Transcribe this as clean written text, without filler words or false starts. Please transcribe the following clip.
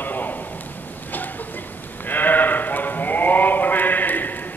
Подводный.